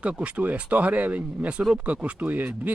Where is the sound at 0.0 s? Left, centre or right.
Right.